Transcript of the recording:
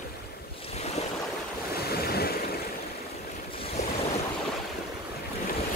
(no speech)